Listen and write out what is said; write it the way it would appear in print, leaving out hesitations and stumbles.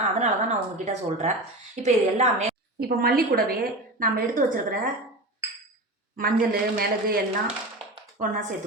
அதனால தான் நான் உங்ககிட்ட சொல்கிறேன். இப்போ இது எல்லாமே இப்போ மல்லி கூடவே நம்ம எடுத்து வச்சிருக்கிற மஞ்சள், மிளகு எல்லாம் ஒன்றா சேர்த்து.